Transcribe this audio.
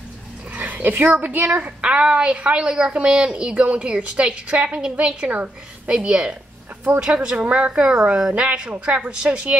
If you're a beginner, I highly recommend you going to your state's trapping convention or maybe a Furtakers of America or a National Trappers Association.